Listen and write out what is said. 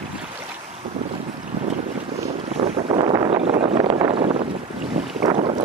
(no speech)